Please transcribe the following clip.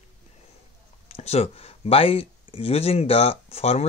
So by using the formula.